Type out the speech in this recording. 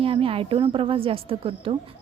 आम्ही ॲटोनं प्रवास जास्त करतो.